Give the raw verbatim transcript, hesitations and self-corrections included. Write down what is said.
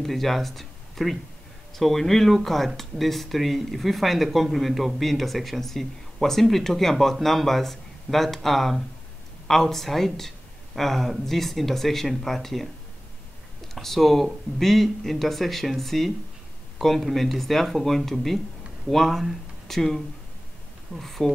Just three. So when we look at this three, if we find the complement of B intersection C, we're simply talking about numbers that are outside uh, this intersection part here. So B intersection C complement is therefore going to be one, two, four.